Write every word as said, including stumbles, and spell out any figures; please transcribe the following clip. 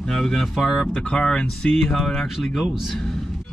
Now we're gonna fire up the car and see how it actually goes.